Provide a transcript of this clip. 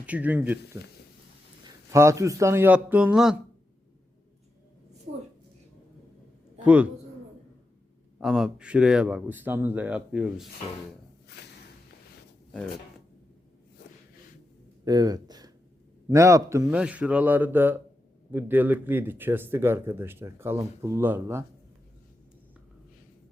2 gün gitti. Fatih Usta'nın yaptığınla Full. Full. Ama şuraya bak, ustamız da yapıyor bu sporu ya. Evet. Evet. Ne yaptım ben? Şuraları da bu delikliydi. Kestik arkadaşlar. Kalın pullarla.